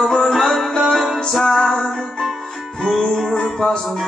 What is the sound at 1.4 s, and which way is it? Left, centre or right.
Music, centre.